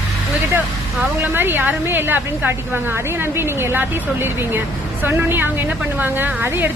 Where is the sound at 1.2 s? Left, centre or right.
Right.